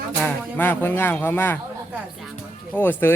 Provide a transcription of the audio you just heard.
มา คนงามเข้ามา โอ้ เสย